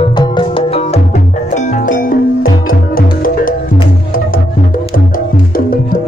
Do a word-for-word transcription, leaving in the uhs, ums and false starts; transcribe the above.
(no speech)